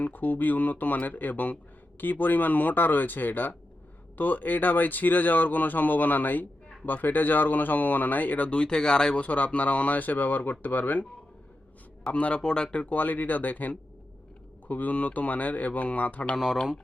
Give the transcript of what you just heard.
খুবই উন্নত মানের এবং কি পরিমাণ মোটা রয়েছে এটা। তো এটা ভাই ছিঁড়ে যাওয়ার কোনো সম্ভাবনা নাই বা ফেটে যাওয়ার কোনো সম্ভাবনা নাই। এটা 2 থেকে 2.5 বছর আপনারা অনায়াসে ব্যবহার করতে পারবেন। আপনারা প্রোডাক্টের কোয়ালিটিটা দেখেন, খুবই উন্নত মানের এবং মাথাটা নরম।